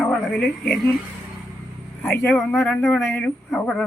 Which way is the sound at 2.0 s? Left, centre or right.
Left.